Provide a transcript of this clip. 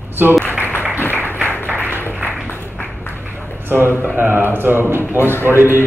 So most cordially.